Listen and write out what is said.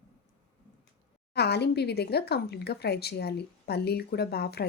తాలింపు ఈ విధంగా కంప్లీట్గా ఫ్రై చేయాలి. పల్లీలు కూడా బాగా ఫ్రై.